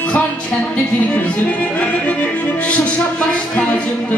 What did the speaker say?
Xankəndi bir gözüm, Şuşa baş tacımdır.